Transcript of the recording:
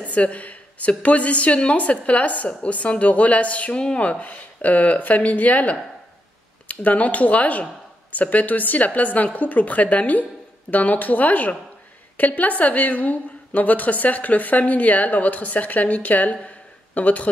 Ce positionnement, cette place au sein de relations familiales, d'un entourage. Ça peut être aussi la place d'un couple auprès d'amis, d'un entourage. Quelle place avez-vous dans votre cercle familial, dans votre cercle amical, dans votre